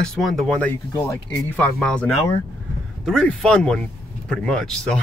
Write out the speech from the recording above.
One, the one that you could go like 85 miles an hour. The really fun one, pretty much. So.